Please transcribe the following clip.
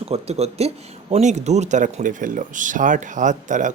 করতে করতে অনেক দূর তারা খুঁড়ে ফেললো। 60 হাত তারা।